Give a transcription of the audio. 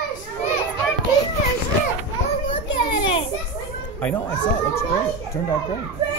Look at it. I know, I saw it. Looks great. Turned out great.